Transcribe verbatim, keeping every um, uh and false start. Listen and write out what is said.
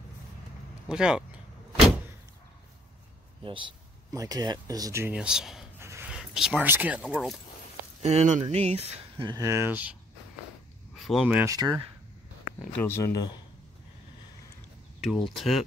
Look out. Yes, my cat is a genius. Smartest cat in the world. And underneath, it has Flowmaster. It goes into dual tip.